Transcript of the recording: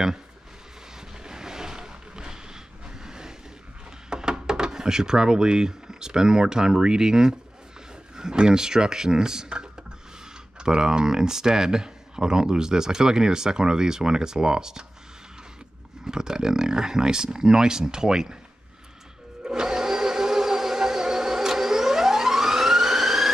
I should probably spend more time reading the instructions, but instead, oh, don't lose this. I feel like I need a second one of these for when it gets lost. Put that in there, nice, nice and tight.